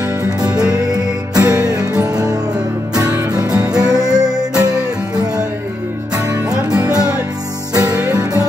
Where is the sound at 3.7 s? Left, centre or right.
Centre.